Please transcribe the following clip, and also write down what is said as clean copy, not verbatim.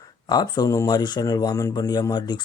આપ સૌનું મારી ચેનલ વામન પંડ્યામાં હાર્દિક.